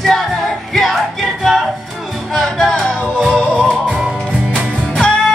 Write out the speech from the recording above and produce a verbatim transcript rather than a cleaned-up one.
じゃない焼けた素肌を。